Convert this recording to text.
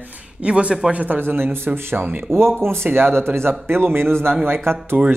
E você pode estar atualizando aí no seu Xiaomi. O aconselhado é atualizar pelo menos na MIUI 14.